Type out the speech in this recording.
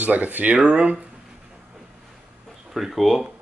Is like a theater room. It's pretty cool.